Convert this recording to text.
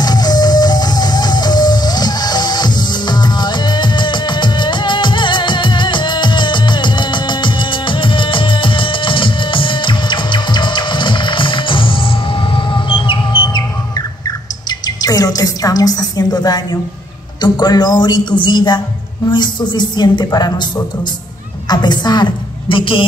Pero te estamos haciendo daño. Tu color y tu vida no es suficiente para nosotros, a pesar de que